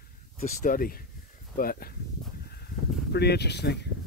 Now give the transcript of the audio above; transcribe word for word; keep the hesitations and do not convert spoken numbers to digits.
to study, but pretty interesting.